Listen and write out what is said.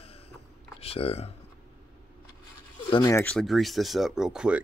So let me actually grease this up real quick.